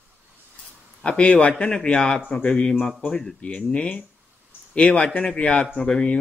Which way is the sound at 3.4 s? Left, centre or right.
Left.